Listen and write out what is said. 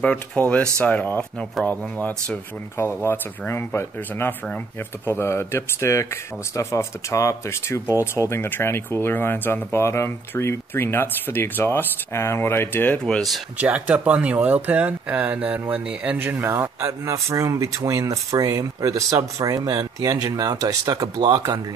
About to pull this side off, no problem. Lots of, wouldn't call it lots of room, but there's enough room. You have to pull the dipstick, all the stuff off the top. There's two bolts holding the tranny cooler lines on the bottom, three nuts for the exhaust. And what I did was jacked up on the oil pan, and then when the engine mount had enough room between the frame, or the subframe, and the engine mount, I stuck a block underneath.